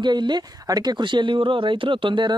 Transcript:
ಇಲ್ಲಿ ಅಡಿಕೆ ಕೃಷಿಯಲ್ಲಿ ಇವರು ರೈತರು ತೊಂದರೆ.